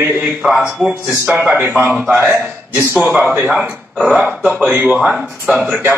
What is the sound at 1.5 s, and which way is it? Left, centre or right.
A man's voice, right.